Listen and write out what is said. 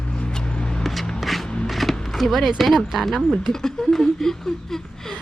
สิบ่ได้ใส่น้ำตาลนำหมด